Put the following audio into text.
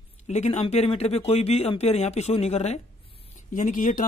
लेकिन ampere metre पे कोई भी एम्पियर यहाँ पे शो नहीं कर रहा है, यानी कि ये।